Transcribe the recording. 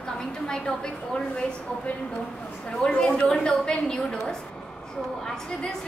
Coming to my topic, always open, don't, sorry, always don't open new doors. So actually this